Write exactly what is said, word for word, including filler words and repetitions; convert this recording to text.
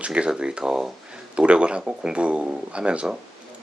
중개사들이 더 노력을 하고 공부하면서.